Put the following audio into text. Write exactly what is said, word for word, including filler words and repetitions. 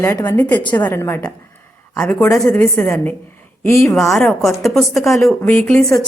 ఇలాంటివన్నీ తెచ్చేవారనమాట. అవి కూడా చదివేసేదాన్ని. ఈ వారం కొత్త పుస్తకాలు వీక్లీస్.